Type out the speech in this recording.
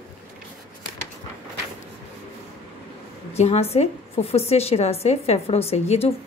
यहाँ से फुफ्फुसीय शिरा से, फेफड़ों से, ये जो